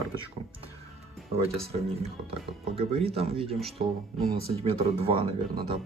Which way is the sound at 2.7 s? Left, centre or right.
Centre.